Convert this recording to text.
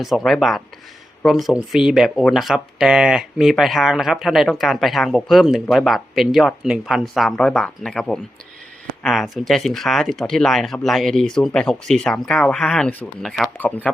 1,200 บาท รวมส่งฟรีแบบโอนนะครับ แต่มีปลายทางนะครับ ท่านใดต้องการปลายทางบวกเพิ่ม 100 บาท เป็นยอด 1,300 บาทนะครับผม สนใจสินค้าติดต่อที่ Line นะครับ Line ID 0864395510 นะครับ ขอบคุณครับ